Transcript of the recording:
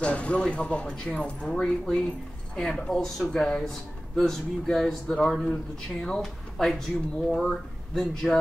That really help out my channel greatly. And also, guys, those of you guys that are new to the channel, I do more than just